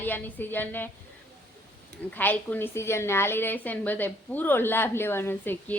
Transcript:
Season ને ખાયકુની season ને હાલી રહી છે ને બધા પૂરો લાભ લેવાનો છે. કે.